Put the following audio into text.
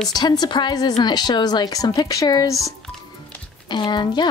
There's 10 surprises and it shows like some pictures. And yeah.